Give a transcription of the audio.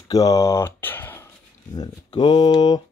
Got, there we go.